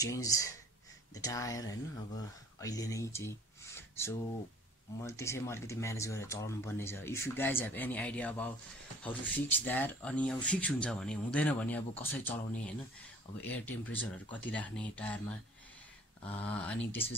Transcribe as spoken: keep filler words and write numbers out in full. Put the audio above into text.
Change the tyre होइन अब अहिले नै चाहिँ। सो म त्यसैमा अलिकति म्यानेज गरेर चलाउनु पर्ने छ। If you guys have any idea about how to fix that, अनि अब फिक्स हुन्छ भने, हुँदैन भने अब कसरी चलाउने होइन, अब एयर टेम्परेचरहरू कति राख्ने टायरमा, अनि त्यसपछि।